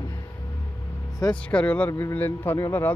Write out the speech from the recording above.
Ses çıkarıyorlar, birbirlerini tanıyorlar.